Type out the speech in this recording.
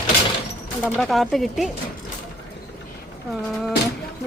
നമ്മുടെ കാർട്ട് കിട്ടി.